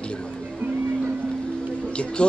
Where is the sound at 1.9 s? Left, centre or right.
Left.